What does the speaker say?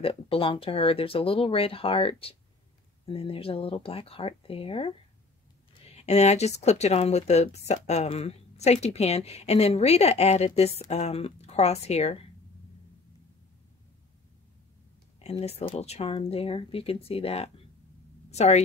That belonged to her. There's a little red heart, and then there's a little black heart there. And then I just clipped it on with the safety pin. And then Reeta added this cross here and this little charm there, if you can see that. Sorry,